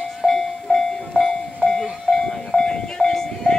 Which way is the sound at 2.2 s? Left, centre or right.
Centre.